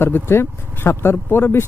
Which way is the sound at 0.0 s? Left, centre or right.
Left.